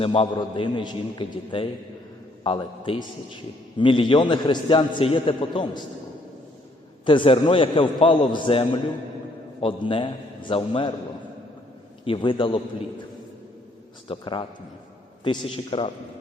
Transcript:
Не мав родини, жінки, дітей, але тисячі, мільйони християн – це є те потомство. Те зерно, яке впало в землю, одне завмерло і видало плід стократний, тисячекратний.